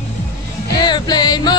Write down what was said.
Airplane.